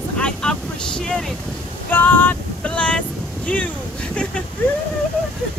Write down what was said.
I appreciate it. God bless you.